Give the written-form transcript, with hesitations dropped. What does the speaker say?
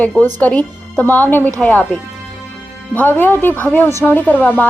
જયઘોષ કરી તમામને મીઠાઈ આપી ભવ્ય અતિ ભવ્ય ઉજવણી કરવામાં.